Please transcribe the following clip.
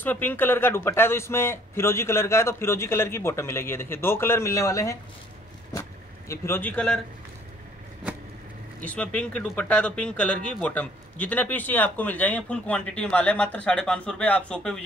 इसमें pink colour का दुपट्टा है तो इसमें फिरोजी कलर का है तो फिरोजी कलर की बॉटम मिलेगी। ये देखिए दो कलर मिलने वाले हैं, ये फिरोजी कलर, इसमें पिंक दुपट्टा है तो पिंक कलर की बॉटम। जितने पीस चाहिए आपको मिल जाएंगे, फुल क्वांटिटी में माल है, मात्र 550 रुपये। आप शॉप पे।